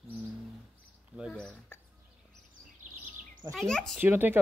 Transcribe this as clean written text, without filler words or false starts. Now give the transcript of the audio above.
Legal. Mas tira não tem.